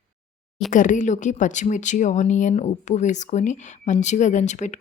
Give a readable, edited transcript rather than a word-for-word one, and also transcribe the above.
ఈ కర్రీలోకి పచ్చిమిర్చి, ఆనియన్, ఉప్పు వేసుకొని మంచిగా దంచి.